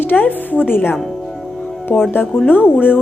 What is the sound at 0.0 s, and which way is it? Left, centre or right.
Speech, left.